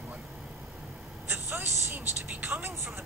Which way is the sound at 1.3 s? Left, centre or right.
Right.